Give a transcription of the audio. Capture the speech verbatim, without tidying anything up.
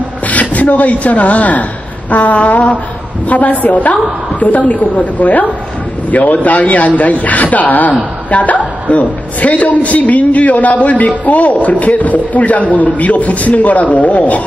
파트너가 있잖아. 아, 과반수 여당? 여당 믿고 그러는 거예요? 여당이 아니라 야당. 야당? 어, 새정치민주연합을 믿고 그렇게 독불장군으로 밀어붙이는 거라고.